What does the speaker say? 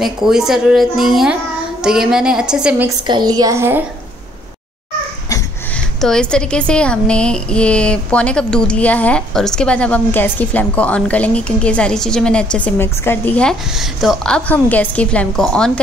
कोई ज़रूरत नहीं है। तो ये मैंने अच्छे से मिक्स कर लिया है। तो इस तरीके से हमने ये 0.75 कप दूध लिया है और उसके बाद अब हम गैस की फ्लेम को ऑन कर लेंगे, क्योंकि ये सारी चीज़ें मैंने अच्छे से मिक्स कर दी है। तो अब हम गैस की फ्लेम को ऑन।